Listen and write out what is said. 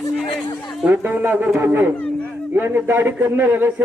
उद्धव नागरगोजे यांनी दाढी करणाऱ्याला.